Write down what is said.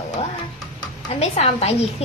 Anh biết sao không? Tại vì khi